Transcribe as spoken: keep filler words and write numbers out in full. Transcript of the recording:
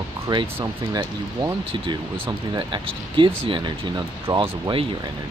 Create something that you want to do, or something that actually gives you energy, not draws away your energy.